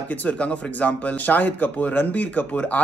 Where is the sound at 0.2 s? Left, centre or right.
Centre.